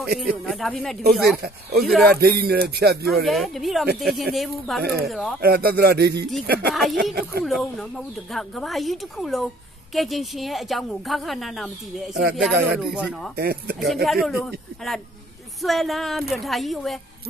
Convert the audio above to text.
အေးလို့နော်ဒါပေမဲ့တပည့်တော် ဥစ္စာဒိဋ္ဌိနဲ့ဖြတ်ပြောတယ် တပည့်တော်မသိချင်သေးဘူးဘာလို့လဲဆိုတော့ အဲ့ဒါတတရဒိဋ္ဌိ ဒီကဘာကြီးတစ်ခုလုံးနော်မဟုတ်ဘူးကဘာကြီးတစ်ခုလုံးကဲတင်ရှင်ရဲ့အကြောင်းကိုဂခနာနာမသိပဲအရှင်ဘုရားတို့လိုပေါ့နော်အရှင်ဘုရားတို့လိုဟလာဆွဲလန်းပြီးတော့ဒါကြီးကိုပဲ။